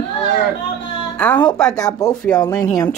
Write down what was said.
I hope I got both of y'all in here. I'm